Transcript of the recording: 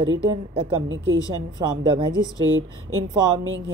Written communication from the magistrate informing.